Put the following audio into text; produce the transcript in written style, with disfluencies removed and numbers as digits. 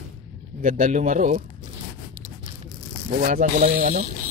Ganda lumaro oh. Bawasan ko lang yung ano.